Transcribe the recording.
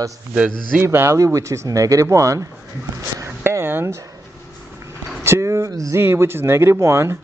The z value, which is negative 1, and 2z, which is negative 1.